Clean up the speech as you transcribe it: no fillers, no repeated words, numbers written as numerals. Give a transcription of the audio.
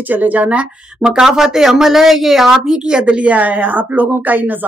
चले जाना है। मकाफात अमल है, ये आप ही की अदलिया है, आप लोगों का ही निज़ाम।